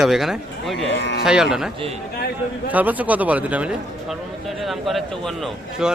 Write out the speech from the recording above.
হবে এখানে সাইয়ালটা না? সর্বোচ্চ কত বলে দুটা মিলে? সর্বোচ্চ দাম করে 54।